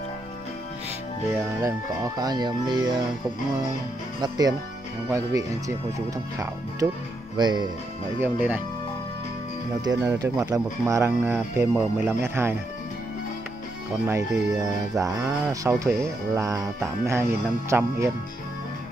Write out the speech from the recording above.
Thì đây cũng có khá nhiều âm ly cũng đắt tiền. Em quay quý vị anh chị cô chú tham khảo một chút về mấy cái âm ly này. Đầu tiên là trước mặt là một Marantz PM15S2 này. Con này thì giá sau thuế là 82.500 yên.